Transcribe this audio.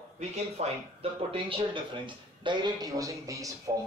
We can find the potential difference direct using these formulas.